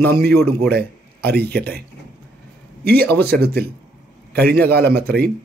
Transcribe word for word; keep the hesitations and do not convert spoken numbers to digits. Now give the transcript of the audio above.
നന്ദിയോടും കൂടെ അറിയിക്കട്ടെ. ഈ അവസരത്തിൽ കഴിഞ്ഞ കാലം അത്രയും.